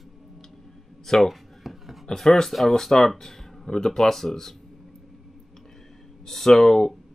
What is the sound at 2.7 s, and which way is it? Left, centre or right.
Speech, centre.